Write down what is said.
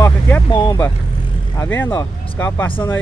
Aqui é bomba. Tá vendo, ó? Os carros passando aí.